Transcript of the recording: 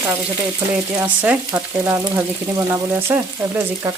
তাৰপিছতে এইফালে এতিয়া আছে ভাতকেৰেলা আলু ভাজিখিনি বনাবলৈ আছে। এইফালে জিকা।